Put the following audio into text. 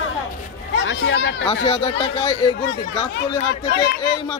80,000 টাকায় এই গরুটি গাবতলী হাট থেকে এই।